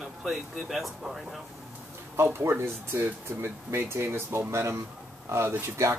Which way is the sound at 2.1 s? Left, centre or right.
Right.